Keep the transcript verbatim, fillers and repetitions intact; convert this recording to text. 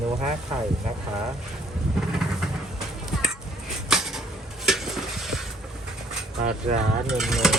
นูห้าไข่นะคะ ปลาร้านัว